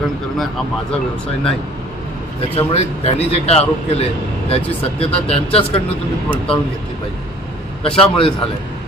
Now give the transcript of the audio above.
करणं हा माझा व्यवसाय नाही. त्याच्यामुळे त्यांनी जे काय आरोप केले त्याची सत्यता त्यांच्याचकडनं तुम्ही पडताळून घेतली पाहिजे, कशामुळे झालंय.